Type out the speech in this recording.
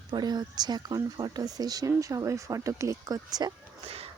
পরে হচ্ছে এখন ফটো সেশন, সবাই ফটো ক্লিক করছে।